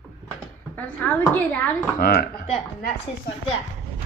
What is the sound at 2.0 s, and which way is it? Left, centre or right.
Speech, left.